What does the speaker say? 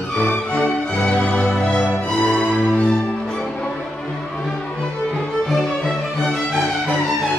(no speech)